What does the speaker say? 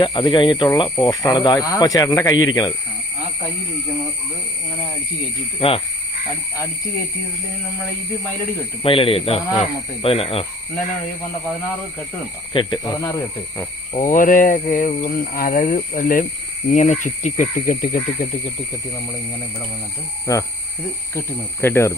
അത് കഴിഞ്ഞിട്ടുള്ള പോർഷനാണ് ഇതാ ഇപ്പൊ ചേട്ടന്റെ കയ്യിരിക്കണത്. ആ കയ്യിലിരിക്കുന്നത് ഇത് ഇങ്ങനെ അടിച്ച് കയറ്റിയിട്ട് അടിച്ച് കയറ്റിയിട്ട് നമ്മൾ ഇത് മയിലടി കെട്ടും. മയിലടി കെട്ട്. 16 എന്നാലും ഈ പറഞ്ഞ 16 കെട്ട് കണ്ടോ? കെട്ട്. 16 കെട്ട്. ഓരോ അരക് എല്ലാം ഇങ്ങനെ ചുറ്റി കെട്ടി കെട്ടി കെട്ടി കെട്ടി കെട്ടി കെട്ടി നമ്മളിങ്ങനെ ഇവിടെ വന്നിട്ട് ഇത് കെട്ടി നിർത്തും. കെട്ടി നിർത്തും.